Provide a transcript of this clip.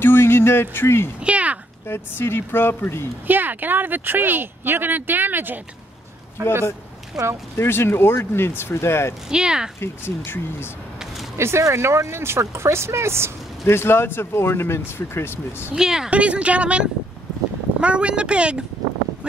Doing in that tree? Yeah. That's city property. Yeah, get out of the tree. You're gonna damage it. Do you have a... Well, there's an ordinance for that. Yeah. Pigs in trees. Is there an ordinance for Christmas? There's lots of ornaments for Christmas. Yeah. Ladies and gentlemen, Merwin the pig.